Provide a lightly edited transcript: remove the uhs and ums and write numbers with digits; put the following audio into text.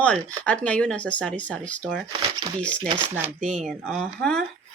At ngayon nasa sari-sari store business na din. Aha.